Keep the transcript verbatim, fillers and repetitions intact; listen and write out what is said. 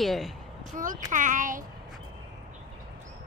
Here. Okay.